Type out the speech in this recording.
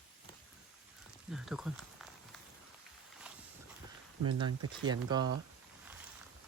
นะทุกคน แม่นางตะเคียนก็